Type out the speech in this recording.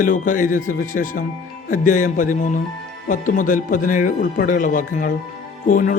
ലൂക്ക എഴുതിയ സുവിശേഷം അധ്യായം 13, 10 മുതൽ 17 ഉൾപ്പെടെയുള്ള വാക്യങ്ങൾ. കൂനുള്ള.